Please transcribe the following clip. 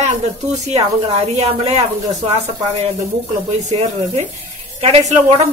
அந்த தூசி அவங்கள அறியாமலே அவங்க சுவாச பாதை அந்த மூக்குல போய் சேர்றது, கடைசியில உடம்பு.